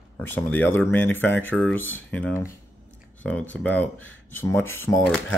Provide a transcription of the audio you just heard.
or some of the other manufacturers, you know. So it's a much smaller